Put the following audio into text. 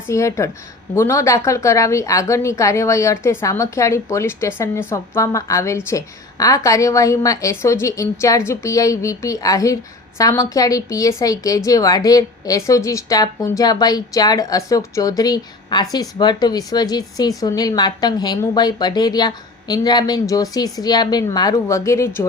હેઠળ ગુનો દાખલ કરાવી આગળની કાર્યવાહી અર્થે સામખિયાળી પોલીસ સ્ટેશનને સોંપવામાં આવેલ છે. આ કાર્યવાહીમાં SOG in charge PI VP Ahir, Samakhiyali PSI KJ Vadher, SOG staff Punjabhai Chad, Ashok Chaudhary, Ashish Bhatt, Vishwajitsinh, Sunil Matang, Hemubhai Padheriya, Indraben Joshi, Shriyaben Maru વગેરે.